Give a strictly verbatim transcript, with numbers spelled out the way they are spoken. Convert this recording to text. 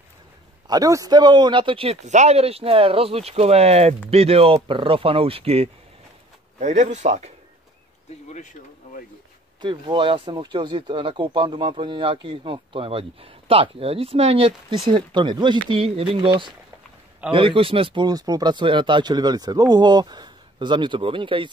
A jdu s tebou natočit závěrečné rozlučkové video pro fanoušky. Kde je Bruslák? Teď odešel na Vajgl. Ty vole, já jsem ho chtěl vzít na koupandu, mám pro ně nějaký, no to nevadí. Tak, nicméně, ty jsi pro mě důležitý, Jevingos. Jelikož jsme spolu spolupracovali a natáčeli velice dlouho, za mě to bylo vynikající.